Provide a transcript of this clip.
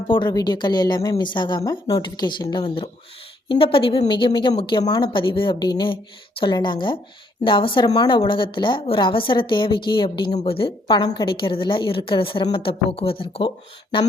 போடுற வீடியோக்கள் எல்லாமே மிஸ் ஆகாமல் நோட்டிஃபிகேஷனில் வந்துடும். இந்த பதிவு மிக மிக முக்கியமான பதிவு அப்படின்னு சொல்லலாங்க. இந்த அவசரமான உலகத்தில் ஒரு அவசர தேவைக்கு அப்படிங்கும்போது பணம் கிடைக்கிறதுல இருக்கிற சிரமத்தை போக்குவதற்கோ, நம்ம